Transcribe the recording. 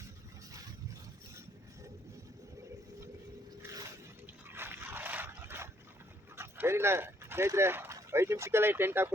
ಏನಿಲ್ಲ ಸ್ನೇಹಿತರೆ, 5 ನಿಮಿಷಕ್ಕೆಲ್ಲ ಈ ಟೆಂಟ್ ಹಾಕ್ಬಿಟ್ಟು.